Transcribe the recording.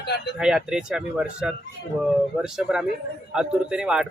ह्या यात्रेची आम्ही वर्षभर आम्ही आतुरतेने वाट.